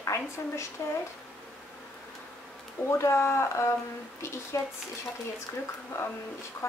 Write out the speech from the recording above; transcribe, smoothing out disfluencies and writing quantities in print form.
Einzeln bestellt. Oder wie ich jetzt, ich hatte jetzt Glück, ich konnte